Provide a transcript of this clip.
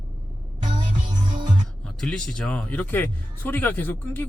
들리시죠? 이렇게 소리가 계속 끊기고.